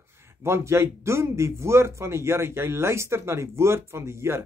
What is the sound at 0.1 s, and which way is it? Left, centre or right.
Speech, right.